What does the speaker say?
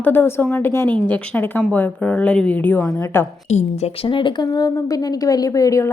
ദിവസവും കൊണ്ട് ഞാൻ ഇഞ്ചക്ഷൻ എടുക്കാൻ പോയപ്പോഴുള്ളൊരു വീഡിയോ ആണ് കേട്ടോ. ഇഞ്ചക്ഷൻ എടുക്കുന്നതൊന്നും പിന്നെ എനിക്ക് വലിയ പേടിയുള്ള